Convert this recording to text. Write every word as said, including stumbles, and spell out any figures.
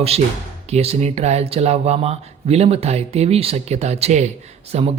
આવશે. કેસની ટ્રાયલ ચલાવવામાં વિલંબ થાય તેવી શક્યતા છે. સમગ્ર.